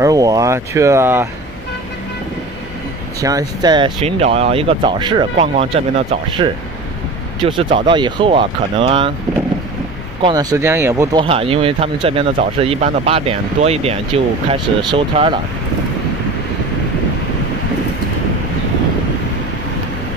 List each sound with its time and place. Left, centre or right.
0.0 s speech: centre
3.2 s speech: centre
10.2 s speech: centre
11.2 s speech: right